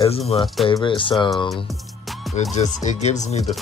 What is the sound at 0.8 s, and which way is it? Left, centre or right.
Speech, left.